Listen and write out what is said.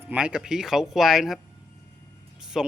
ไม้กระพี้เขาควายนะครับ